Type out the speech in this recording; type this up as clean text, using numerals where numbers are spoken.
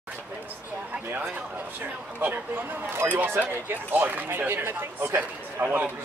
May I? Oh, are you all set? Yes. Oh, I didn't mean to. Okay, I wanted to.